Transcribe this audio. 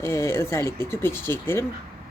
Özellikle küpe çiçeklerim.